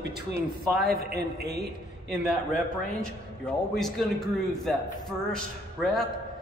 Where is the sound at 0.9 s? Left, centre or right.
Right.